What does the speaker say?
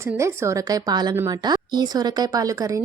సొరకాయ పాలు అనమాట. ఈ సొరకాయ పాలు కర్రీని.